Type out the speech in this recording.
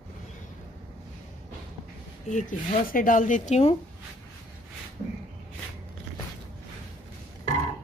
एक यहाँ से डाल देती हूँ।